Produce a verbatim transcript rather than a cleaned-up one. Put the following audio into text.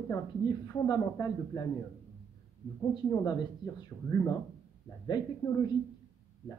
Été un pilier fondamental de Planeum. Nous continuons d'investir sur l'humain, la veille technologique, la